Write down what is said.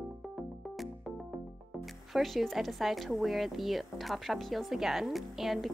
For shoes, I decided to wear the Topshop heels again, and